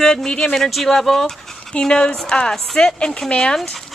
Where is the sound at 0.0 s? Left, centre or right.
Centre.